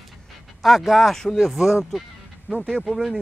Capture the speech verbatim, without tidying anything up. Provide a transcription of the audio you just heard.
Agacho, levanto, não tenho problema nenhum.